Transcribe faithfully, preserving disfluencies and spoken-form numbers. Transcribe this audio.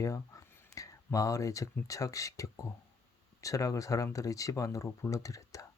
마을에 정착시켰고 철학을 사람들의 집 안으로 불러들였다.